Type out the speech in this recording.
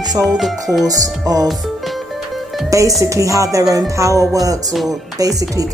Control the course of basically how their own power works, or basically.